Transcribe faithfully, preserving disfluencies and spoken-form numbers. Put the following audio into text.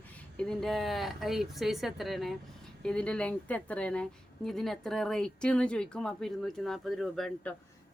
ഇതിന്റെ hip size എത്രയാണ്, ഇതിന്റെ ലെങ്ത് എത്രയാണ്, ഇനി ഇതിന് എത്ര റേറ്റ് എന്ന് ചോദിക്കും. അപ്പോൾ ഇരുന്നൂറ്റി നാൽപ്പത് രൂപയാണ് കേട്ടോ.